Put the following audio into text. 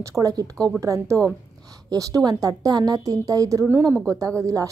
ಹಂಚ್ಕೊಳಕ್ಕೆ ಇಟ್ಕೊಬಿಟ್ರಂತೂ ಎಷ್ಟು ಒಂದು ತಟ್ಟೆ ಅನ್ನ ತಿಂತಾಯಿದ್ರೂ ನಮಗೆ ಗೊತ್ತಾಗೋದಿಲ್ಲ.